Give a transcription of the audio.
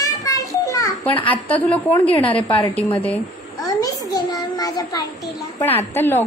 पार्टीला. पण आता तुला कोण घेणार आहे पार्टीमध्ये? मीच घेणार माझ्या पार्टीला. पण आता.